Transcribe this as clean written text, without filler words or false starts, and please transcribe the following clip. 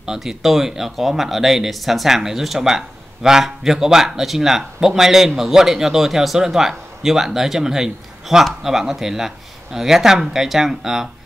Thì tôi có mặt ở đây để sẵn sàng để giúp cho bạn. Và việc của bạn đó chính là bốc máy lên và gọi điện cho tôi theo số điện thoại như bạn thấy trên màn hình, hoặc là bạn có thể là ghé thăm cái trang.